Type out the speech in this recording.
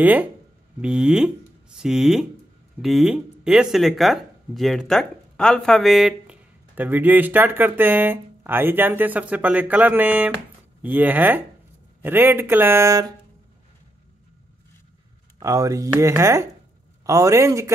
A B C D, A से लेकर Z तक अल्फ़ाबेट। तो वीडियो स्टार्ट करते हैं। आइए जानते हैं सबसे पहले कलर नेम। ये है रेड कलर और ये है ऑरेंज।